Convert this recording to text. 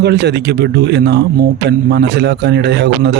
ചതിക്കപ്പെട്ടു എന്ന് മൂപ്പൻ മനസ്സിലാക്കാനിടയാകുന്നത്.